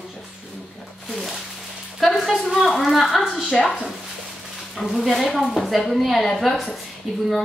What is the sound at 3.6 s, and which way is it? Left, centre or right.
Speech, centre.